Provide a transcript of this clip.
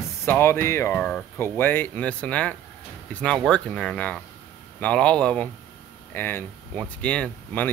Saudi or Kuwait and this and that, he's not working there now. Not all of them. And once again, money.